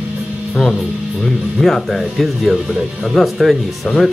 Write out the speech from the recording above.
Вон, мятая, пиздец, блядь. Одна страница. Но это